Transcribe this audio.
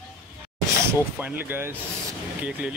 So finally guys cake ले।